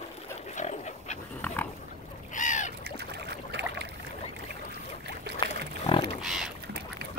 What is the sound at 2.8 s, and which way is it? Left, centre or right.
Boat, right.